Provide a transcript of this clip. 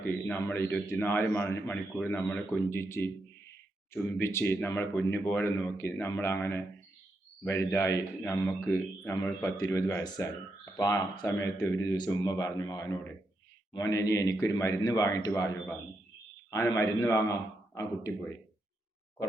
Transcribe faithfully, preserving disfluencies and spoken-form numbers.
നമ്മൾ ഇരുപത്തിനാല് മണി മണിക്കൂർ നമ്മളെ കൊഞ്ചിച്ച് ചുംബിച്ച് നമ്മളെ പൊന്നു പോലെ നോക്കി നമ്മളങ്ങനെ വലുതായി നമുക്ക് നമ്മൾ പത്തിരുപത് വയസ്സായി. അപ്പോൾ ആ സമയത്ത് ഒരു ദിവസം ഉമ്മ പറഞ്ഞു മകനോട്, മോനെ ഇനി എനിക്കൊരു മരുന്ന് വാങ്ങിയിട്ട് വായോ പറഞ്ഞു. അങ്ങനെ മരുന്ന് വാങ്ങാൻ ആ കുട്ടി പോയി.